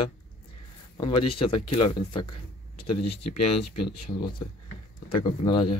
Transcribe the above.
Mam 20 za kilo, więc tak 45-50 zł. Do tego na razie.